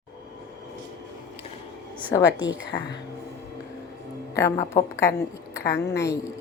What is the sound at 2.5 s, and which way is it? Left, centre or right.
Speech, left.